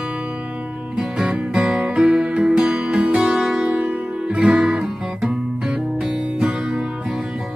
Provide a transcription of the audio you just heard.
(no speech)